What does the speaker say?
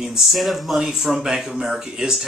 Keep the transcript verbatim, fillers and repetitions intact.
The incentive money from Bank of America is